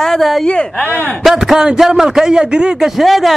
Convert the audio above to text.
Aadaye dadkan Jarmalka iyo Giriigga sheega.